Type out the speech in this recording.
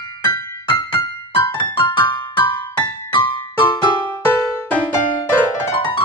(no speech)